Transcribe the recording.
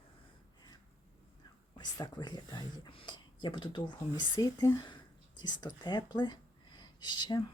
Ось так виглядає. Я буду довго місити, тісто тепле ще.